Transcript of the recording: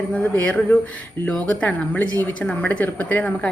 വേറൊരു ലോകത്താണ്. നമ്മൾ ജീവിച്ച നമ്മുടെ ചെറുപ്പത്തിലെ നമുക്ക്.